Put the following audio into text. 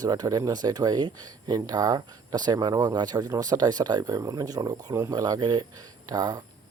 ဆိုတာထွက်တယ်20ထွက်ရင်ဒါ20မှာတော့56ကျွန်တော်ဆက်တိုက်ဆက်တိုက်ပဲပေါ့နော်ကျွန်တော်တို့အကုန်လုံးမှန်လာခဲ့တဲ့ဒါ။